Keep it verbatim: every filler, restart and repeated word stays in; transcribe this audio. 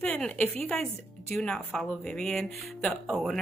If you guys do not follow Vivian, the owner,